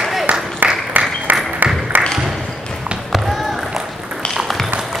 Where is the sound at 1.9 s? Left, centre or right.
Right.